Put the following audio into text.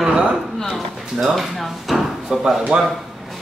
No. No? No. Só Paraguai?